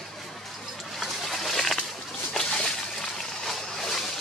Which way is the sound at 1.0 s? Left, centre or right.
Centre.